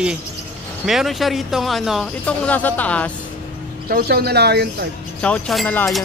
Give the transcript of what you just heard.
Meron siya rito ano, itong nasa taas. Chow chow na lion type. Chow chow na lion.